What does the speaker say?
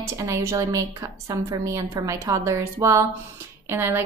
And I usually make some for me and for my toddler as well. And I like